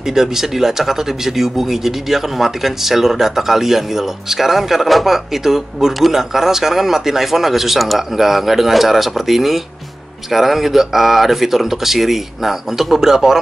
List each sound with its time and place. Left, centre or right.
0.0 s speech: centre